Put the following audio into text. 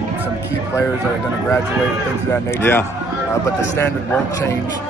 Some key players that are going to graduate and things of that nature. Yeah. But the standard won't change.